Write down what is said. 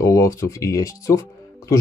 O łowców i jeźdźców, którzy